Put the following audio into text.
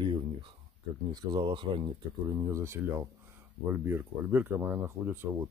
Древних, как мне сказал охранник, который меня заселял в Альберку. Альберка моя находится вот.